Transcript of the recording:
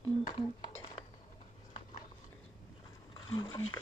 Input.